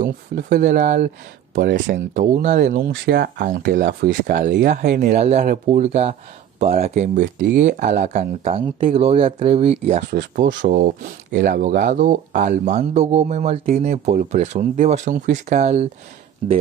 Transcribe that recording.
Federal presentó una denuncia ante la Fiscalía General de la República para que investigue a la cantante Gloria Trevi y a su esposo, el abogado Armando Gómez Martínez, por presunta evasión fiscal de